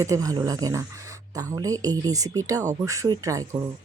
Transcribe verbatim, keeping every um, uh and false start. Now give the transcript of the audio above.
খেতে ভালো লাগে না। তাহলে এই রেসিপিটা অবশ্যই ট্রাই করো।